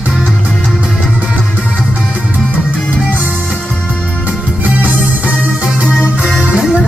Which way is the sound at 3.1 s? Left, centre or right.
Right.